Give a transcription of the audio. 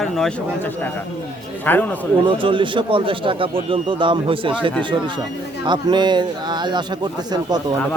950 টাকা, 39.5। 3950 টাকা পর্যন্ত দাম হয়েছে সেতি সরিষা। আপনি আজ আশা করতেছেন কত?